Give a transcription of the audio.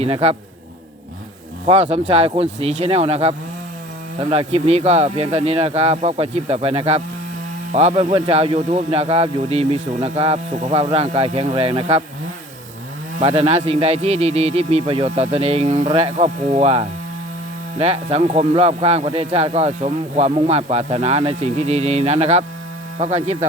นะครับ พ่อสมชายคุณศรี Channel นะครับ สำหรับคลิปนี้ก็เพียงเท่านี้นะครับพบกันคลิปต่อไปนะครับ ขอเพื่อนๆชาว YouTube นะครับ อยู่ดีมีสุขนะครับ สุขภาพร่างกายแข็งแรงนะครับ ปรารถนาสิ่งใดที่ดีๆ ที่มีประโยชน์ต่อตนเองและครอบครัว และสังคมรอบข้างประเทศชาติก็สมความมุ่งมั่นปรารถนาในสิ่งที่ดีๆนั้นนะครับพบกันคลิปต่อ